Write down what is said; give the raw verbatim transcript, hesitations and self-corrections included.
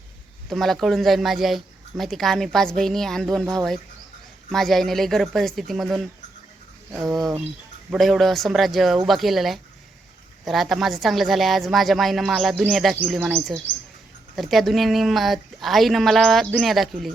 तुम्हाला कळून जाईल माझी आई. माहिती का, आम्ही पाच बहिणी आणि दोन भाऊ आहेत. माझ्या आईने लई गरीब परिस्थितीमधून अं, पुढं एवढं साम्राज्य उभा केलेलं आहे. तर आता माझं चांगलं झालं आहे. आज माझ्या माईनं मला दुनिया दाखवली म्हणायचं, तर त्या दुनियाने म आईनं मला दुनिया दाखवली.